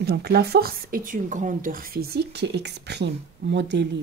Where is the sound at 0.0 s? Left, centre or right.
Right.